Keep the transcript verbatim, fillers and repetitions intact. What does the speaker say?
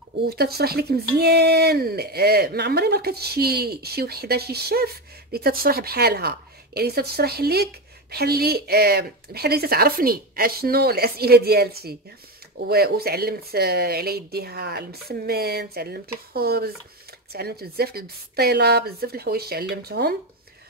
وتتشرح لك مزيان. آه، ما عمري ما لقيت شي شي وحده، شي شيف اللي تتشرح بحالها، يعني تتشرح لك بحال اللي آه، بحال اللي تتعرفني اشنو الأسئلة ديالتي. وتعلمت آه، على يديها المسمن، تعلمت الخبز، تعلمت بزاف البسطيله، بزاف الحوايج تعلمتهم.